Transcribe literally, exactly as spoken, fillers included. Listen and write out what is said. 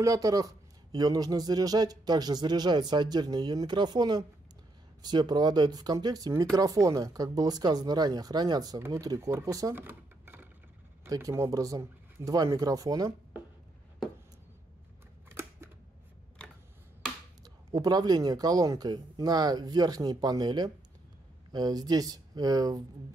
Аккумуляторах. Ее нужно заряжать. Также заряжаются отдельно ее микрофоны. Все провода идут в комплекте. Микрофоны, как было сказано ранее, хранятся внутри корпуса. Таким образом, два микрофона. Управление колонкой на верхней панели. Здесь